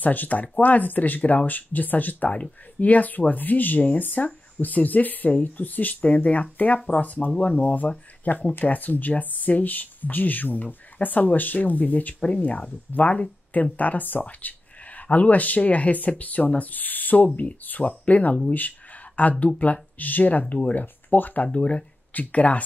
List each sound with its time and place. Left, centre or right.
0.0 s speech: left
19.4 s speech: left
21.5 s speech: left